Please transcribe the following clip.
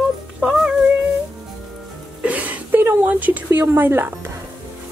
I'm sorry. They don't want you to be on my lap.